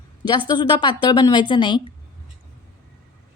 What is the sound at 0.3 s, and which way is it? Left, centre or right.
A woman's voice, centre.